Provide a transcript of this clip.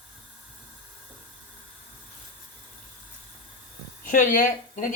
Şöyle ne